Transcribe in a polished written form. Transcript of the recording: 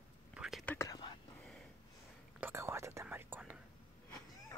¿Por qué está grabando? Porque jugaste de maricona.